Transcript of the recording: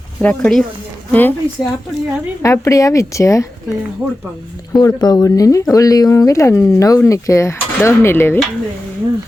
રાખડી હે આપણી આવી જ છે. 16 પાઉન્ડની ને ઓલી હું કેટલા 9ની કે 10ની લેવી.